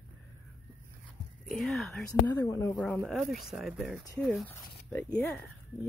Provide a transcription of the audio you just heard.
Yeah, there's another one over on the other side there too. But yeah.